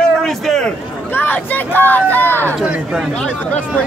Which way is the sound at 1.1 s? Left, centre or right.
Left.